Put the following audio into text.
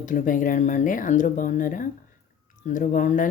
Grand అండి. అందరూ బాగున్నారా? అందరూ బాగుండాలి.